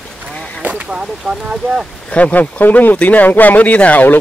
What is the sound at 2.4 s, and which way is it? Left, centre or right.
Speech, left.